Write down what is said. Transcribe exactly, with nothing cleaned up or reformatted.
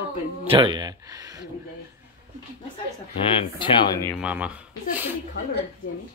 Oh yeah. Every day. My socks are I'm telling you, Mama. It's a pretty color, Jenny.